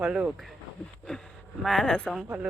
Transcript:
พ่อลูก มาแล้วสองพ่อลูก